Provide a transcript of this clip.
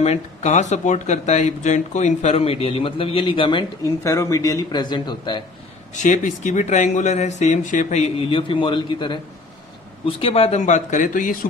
Ligament कहाँ support करता है हिप जॉइंट को? इंफेरोमीडियली, मतलब ये लिगामेंट इंफेरोमीडियली प्रेजेंट होता है। शेप इसकी भी ट्रायंगुलर है, सेम शेप है इलियोफिमोरल की तरह। उसके बाद हम बात करें तो ये।